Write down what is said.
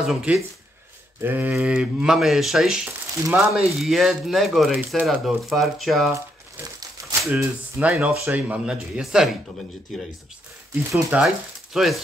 Zoom Kids. Mamy 6 i mamy jednego racera do otwarcia z najnowszej, mam nadzieję, serii. To będzie T-Racers. I tutaj, co jest